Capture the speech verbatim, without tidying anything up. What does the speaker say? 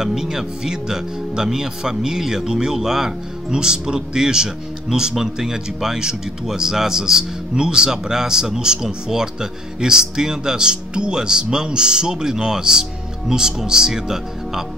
Minha vida, da minha família, do meu lar, nos proteja, nos mantenha debaixo de tuas asas, nos abraça, nos conforta, estenda as tuas mãos sobre nós, nos conceda a